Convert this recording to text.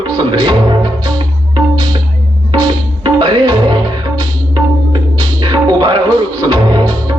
સુંદરી. અરે અરે, ઉભા રહો રૂપ સુંદરી.